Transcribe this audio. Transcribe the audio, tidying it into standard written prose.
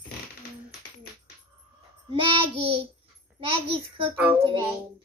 Maggie. Maggie's cooking today.